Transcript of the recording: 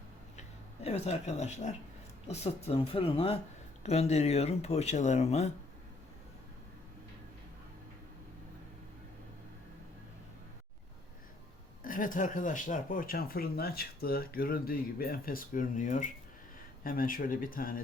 Evet arkadaşlar, ısıttığım fırına gönderiyorum poğaçalarımı. Evet arkadaşlar, poğaçam fırından çıktı. Görüldüğü gibi enfes görünüyor. Hemen şöyle bir tane.